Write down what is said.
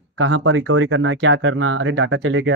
कहाँ पर रिकवरी करना, क्या करना, अरे डाटा चले गया।